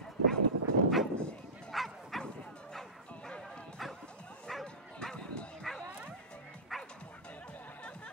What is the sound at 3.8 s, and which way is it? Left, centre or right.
Bow-wow, centre.